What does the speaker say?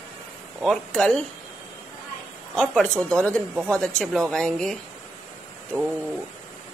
और कल और परसों दोनों दिन बहुत अच्छे ब्लॉग आएंगे। तो।